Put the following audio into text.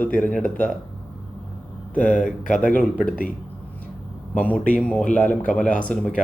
തിരഞ്ഞെടുത്ത കഥകൾ ഉൾപ്പെടുത്തി മമ്മൂട്ടിയും മോഹൻലാലും കമലഹാസനുമൊക്കെ.